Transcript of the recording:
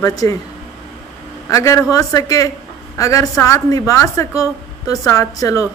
बचें। अगर हो सके, अगर साथ निभा सको तो साथ चलो।